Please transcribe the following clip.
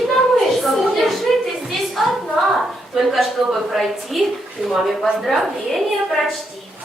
Мышка, будешь жить ты здесь одна. Только чтобы пройти, ты маме поздравления прочти.